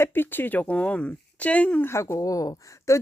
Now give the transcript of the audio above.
햇빛이 조금 쨍하고.